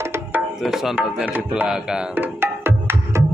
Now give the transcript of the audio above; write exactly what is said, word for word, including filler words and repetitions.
Itu sound outnya di belakang.